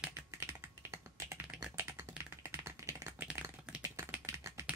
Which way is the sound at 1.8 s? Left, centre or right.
Right.